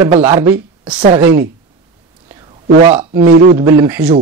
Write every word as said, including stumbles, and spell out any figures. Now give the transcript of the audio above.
بالعربي السرغيني وميلود بن المحجوب.